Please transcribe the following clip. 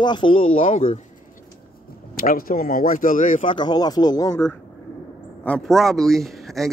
Off a little longer. I was telling my wife the other day, if I could hold off a little longer, I probably ain't.